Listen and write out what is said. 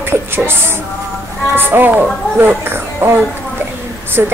Pictures. It's all look all there. So.